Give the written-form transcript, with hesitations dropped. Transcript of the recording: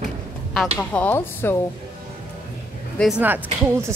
Alcohol, so it's not cool to